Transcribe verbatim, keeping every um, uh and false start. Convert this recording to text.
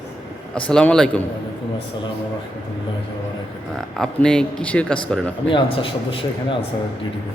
আসসালামু আলাইকুম। ওয়ালাইকুম আসসালাম রহমতুল্লাহ। আপনি কিসের কাজ করেন আপনি? আমি আনসার সদস্য, এখানে আনসার ডিউটি করি।